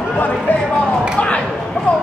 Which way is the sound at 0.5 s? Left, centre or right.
Left.